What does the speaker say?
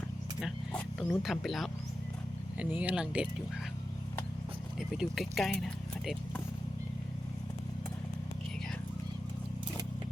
นะ ตรงนู้นทำไปแล้ว อันนี้กำลังเด็ดอยู่ค่ะ เดี๋ยวไปดูใกล้ๆนะเด็ด โอเคค่ะ